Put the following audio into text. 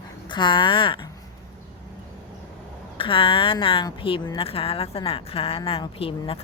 ค้านางพิมพ์นะคะ ลักษณะค้านางพิมพ์นะคะ